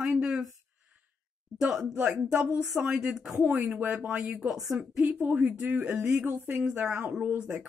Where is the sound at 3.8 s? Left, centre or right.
Right.